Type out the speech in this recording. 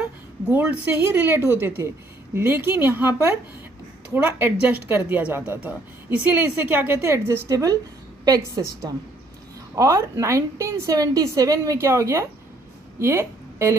Gold से ही relate होते थे, लेकिन यहाँ पर थोड़ा एडजस्ट कर दिया जाता था, इसीलिए इसे क्या कहते हैं, adjustable peg system. और 1977 में क्या हो गया, ये।